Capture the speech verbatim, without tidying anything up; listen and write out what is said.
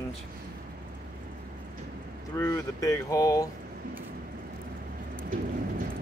Through the big hole.